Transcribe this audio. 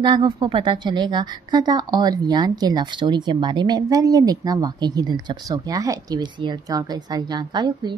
राघव को पता चलेगा कथा और वियान के लव स्टोरी के बारे में। वेल, ये देखना वाकई ही दिलचस्प हो गया है। टीवी सीरियल की और कई सारी जानकारियों के लिए।